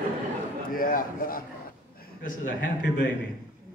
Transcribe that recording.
Yeah. This is a happy baby.